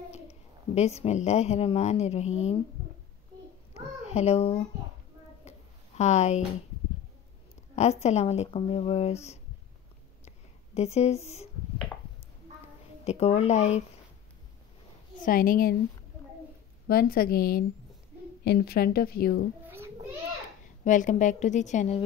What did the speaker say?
Bismillahirrahmanirrahim. Hello, hi, Assalamu alaikum viewers. This is Decor Life signing in once again in front of you. Welcome back to the channel.